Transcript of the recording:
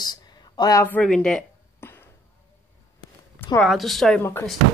I have ruined it. Right, I'll just show you my crystal.